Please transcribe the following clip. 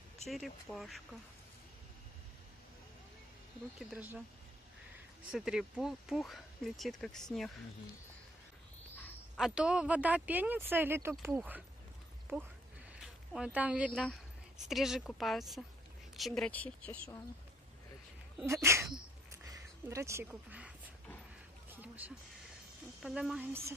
Черепашка. Руки дрожат. Смотри, пух летит, как снег. А то вода пенится или то пух? Пух. Ой, там видно, стрижи купаются. Чи грачи, чи шо оно. Драчи купаются. Леша. Поднимаемся.